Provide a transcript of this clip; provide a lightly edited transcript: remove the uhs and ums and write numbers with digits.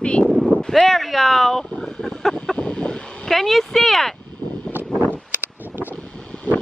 Feet. There we go. Can you see it?